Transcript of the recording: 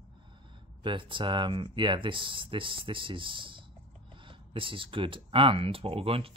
But yeah, this is good. And what we're going to